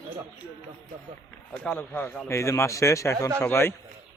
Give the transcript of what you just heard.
এই যে মাছ শেষ, এখন সবাই।